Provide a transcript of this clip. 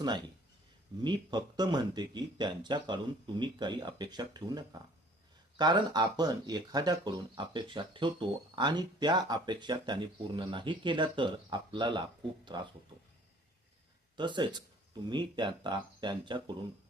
नाही. मी फक्त म्हणते की त्यांच्याकडून तुम्ही काही अपेक्षा ठेवू नका, कारण आपण एखाद्याकडून अपेक्षा ठेवतो आणि त्या अपेक्षा त्यांनी पूर्ण नाही केल्या तर आपल्याला खूप त्रास होतो. तसेच तुम्ही त्यांच्याकडून.